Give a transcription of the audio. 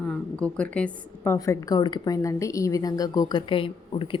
గోకరకాయ పర్ఫెక్ట్గా ఉడికిపోయిందండి. ఈ విధంగా గోకరకాయ